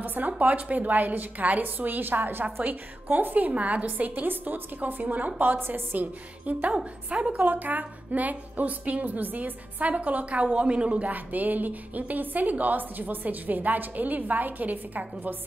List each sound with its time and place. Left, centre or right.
0.0 s a sound: right
0.4 s a woman's voice: right
5.9 s a woman's voice: right
6.8 s a woman's voice: centre